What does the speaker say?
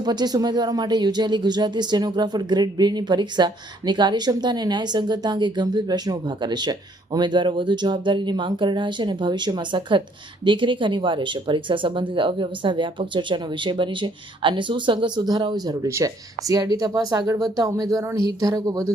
25 ઉમેદવારો માટે યોજાયેલી ગુજરાતી સ્ટેનોગ્રાફર ગ્રેડ 2ની પરીક્ષાની કાર્યક્ષમતા અને ન્યાયસંગતતા અંગે ગંભીર પ્રશ્નો ઊભા કરે છે. ઉમેદવારો વધુ જવાબદારીની માંગ કરી રહ્યા છે અને ભવિષ્યમાં સખત દેખરેખ અનિવાર્ય છે. પરીક્ષા સંબંધિત અવ્યવસ્થા વ્યાપક ચર્ચાનો વિષય બની છે અને સુસંગત સુધારાઓ જરૂરી છે. સીઆઈડી તપાસ આગળ વધતા ઉમેદવારો અને હિતધારકો વધુ.